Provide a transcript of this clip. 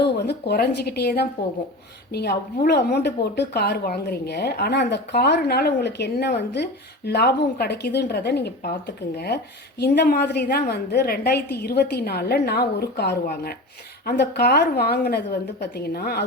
வந்து குறைஞ்சிக்கிட்டே தான் போகும். நீங்கள் அவ்வளோ அமௌண்ட்டு போட்டு கார் வாங்குறீங்க, ஆனால் அந்த காருனால உங்களுக்கு என்ன வந்து லாபம் கிடைக்குதுன்றதை நீங்கள் பார்த்துக்குங்க. இந்த மாதிரி தான் வந்து 2024 நான் ஒரு கார் வாங்கினேன். அந்த கார் வாங்கினது வந்து பார்த்திங்கன்னா